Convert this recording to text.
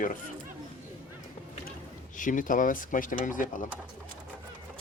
Şimdi tamamen sıkma işlemimizi yapalım.